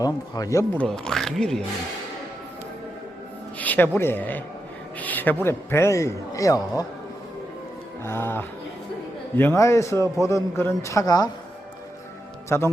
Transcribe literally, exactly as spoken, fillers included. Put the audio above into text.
아, 옆으로 확 위로 열리네. 쉐보레, 쉐보레 벨 에어. 아, 영화에서 보던 그런 차가 자동.